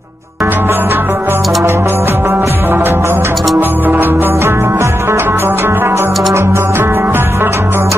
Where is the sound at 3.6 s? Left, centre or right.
Right.